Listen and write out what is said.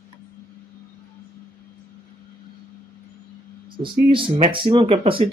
So see, its maximum capacity.